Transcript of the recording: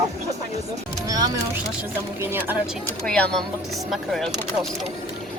My mamy już nasze zamówienie, a raczej tylko ja mam, bo to jest smak royal po prostu.